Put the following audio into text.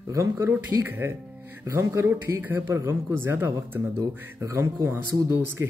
गम करो ठीक है, गम करो ठीक है, पर गम को ज्यादा वक्त न दो। गम को आंसू दो, उसके।